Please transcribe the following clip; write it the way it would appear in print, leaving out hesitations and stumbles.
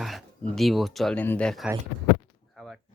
দিব, চলেন দেখাই খাবার।